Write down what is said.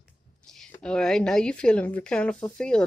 All right, now you feeling kind of fulfilled.